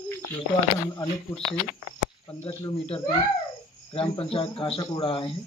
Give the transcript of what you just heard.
दोस्तों, आज हम अनूपपुर से 15 किलोमीटर दूर ग्राम पंचायत कांसाकोड़ा आए हैं।